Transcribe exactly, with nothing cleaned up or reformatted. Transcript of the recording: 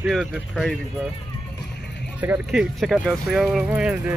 Still just crazy, bro. Check out the kicks. Check out, go see what I'm wearing today.